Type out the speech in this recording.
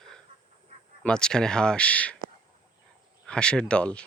মাঝখানে হাঁস, হাঁসের দল।